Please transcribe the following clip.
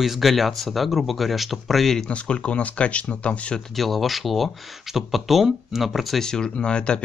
Изгаляться, да, грубо говоря, чтобы проверить, насколько у нас качественно там все это дело вошло, чтобы потом на процессе, на этапе.